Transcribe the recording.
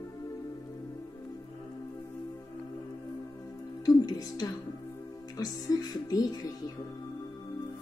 तुम दृष्टा हो और सिर्फ देख रहे हो।